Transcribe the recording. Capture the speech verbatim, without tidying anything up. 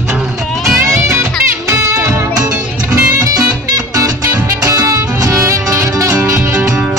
(no speech)